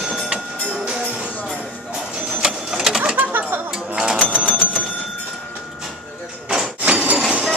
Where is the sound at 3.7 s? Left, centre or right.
Centre.